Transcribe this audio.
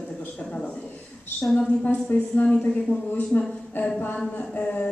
Tegoż katalogu. Szanowni Państwo, jest z nami, tak jak mówiłyśmy, pan